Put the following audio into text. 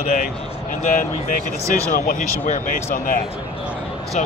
And then we make a decision on what he should wear based on that. So.